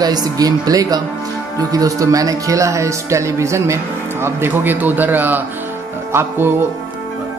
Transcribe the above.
इस game play का, जो कि दोस्तों मैंने खेला है इस टेलीविज़न में। आप देखोगे तो उधर आपको।